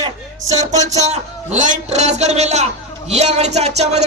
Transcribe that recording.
Sarpanch light Rajgad वेला या गाडीचा आजच्या.